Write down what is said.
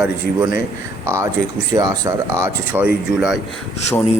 জীবনে আজ 21শে আষাঢ়, আজ 6ই জুলাই শনি।